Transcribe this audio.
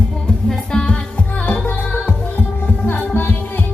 พุทธศาสตร์ มากมายด้วย